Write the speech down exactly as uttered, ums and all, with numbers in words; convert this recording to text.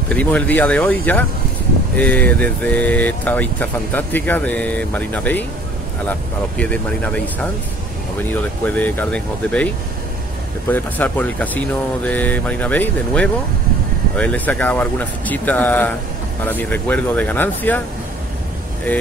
Pedimos el día de hoy ya eh, desde esta vista fantástica de Marina Bay, a, la, a los pies de Marina Bay Sands. Hemos venido después de Garden of the Bay, después de pasar por el casino de Marina Bay de nuevo, haberle sacado alguna fichita para mi recuerdo de ganancia.